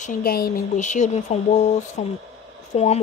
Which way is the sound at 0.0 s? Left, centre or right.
Left.